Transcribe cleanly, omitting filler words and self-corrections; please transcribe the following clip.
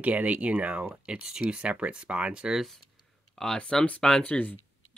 Get it, you know, it's two separate sponsors. Some sponsors